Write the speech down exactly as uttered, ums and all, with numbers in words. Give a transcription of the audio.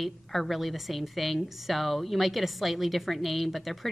Are really the same thing. So you might get a slightly different name, but they're pretty.